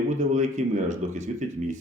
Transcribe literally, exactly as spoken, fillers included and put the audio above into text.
Буде великий мир, аж доки світить місяць.